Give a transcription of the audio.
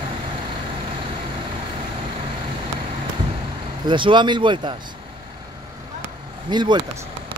Le suba 1000 vueltas. 1000 vueltas.